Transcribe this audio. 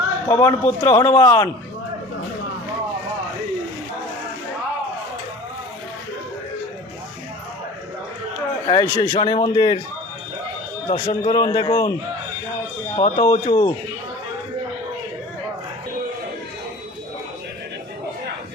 পবনপুত্র হনুমান। এই সেই শনি মন্দির দর্শন করুন, দেখুন কত উঁচু।